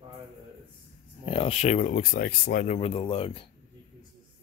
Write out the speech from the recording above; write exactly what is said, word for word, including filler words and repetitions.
Yeah, I'll show you what it looks like. Slide over the lug.